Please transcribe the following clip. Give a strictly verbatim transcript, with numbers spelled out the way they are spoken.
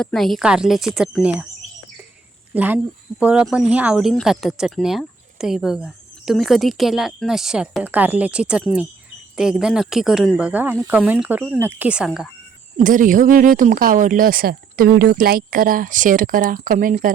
नाही, ही कारल्याची चटणी आहे. लहान पोरं पण ही आवडीन खातात चटण्या. तर ही बघा, तुम्ही कधी केला नसाल कारल्याची चटणी ते एकदा नक्की करून बघा आणि कमेंट करून नक्की सांगा. जर ह्यो व्हिडिओ तुमका आवडलो असेल तर व्हिडिओ लाईक करा, शेअर करा, कमेंट करा.